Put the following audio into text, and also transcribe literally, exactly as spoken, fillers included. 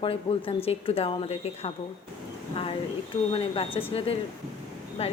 পরে বলতাম যে একটু দাও আমাদেরকে, খাবো। আর একটু মানে বাচ্চা ছেলেদের বাড়ি।